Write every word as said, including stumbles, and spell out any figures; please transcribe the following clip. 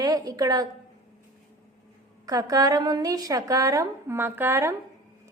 ఇక్కడ కకారం ఉంది, షకారం, మకారం.